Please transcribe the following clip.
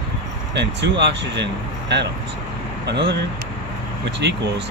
And 2 oxygen atoms, another which equals